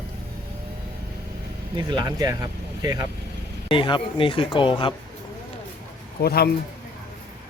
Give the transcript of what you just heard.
นี่คือร้านแกครับ โอเคครับ นี่ครับ นี่คือโกครับ โกทำ